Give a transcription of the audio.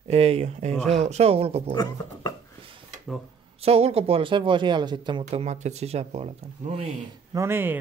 Ei, se on ulkopuolella. No. Se on ulkopuolella, se voi siellä sitten, mutta mä ajattelin, että sisäpuolelta. No niin. No niin.